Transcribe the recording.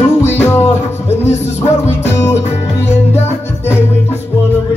Who we are, and this is what we do. At the end of the day, we just wanna.